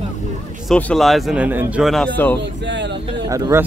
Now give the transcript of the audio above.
Socializing and enjoying ourselves at the restaurant.